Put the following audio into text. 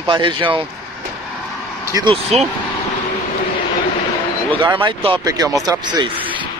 Pra região aqui do sul. O lugar mais top aqui, ó, mostrar pra vocês.